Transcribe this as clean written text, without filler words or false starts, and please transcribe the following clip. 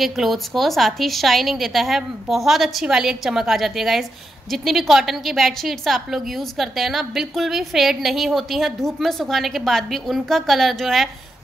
Clothes को साथ ही shining देता है, बहुत अच्छी वाली एक चमक आ जाती है गाइस। जितनी भी कॉटन की बेडशीट्स आप लोग यूज़ करते हैं ना, बिल्कुल भी फेड नहीं होती हैं। धूप में सुखाने के बाद भी उनका कलर जो है